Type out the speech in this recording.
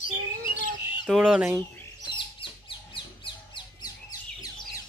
तोड़ो नहीं।